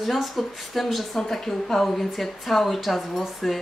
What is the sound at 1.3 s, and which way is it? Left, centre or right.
Speech, centre.